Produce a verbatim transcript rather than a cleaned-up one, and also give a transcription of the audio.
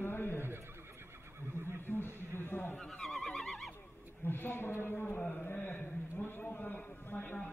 Et c'est une touche qui descend de Chambre la mère du monumental.